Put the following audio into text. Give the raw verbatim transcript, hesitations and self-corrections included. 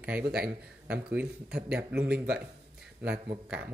Cái bức ảnh đám cưới thật đẹp lung linh vậy, là một cả.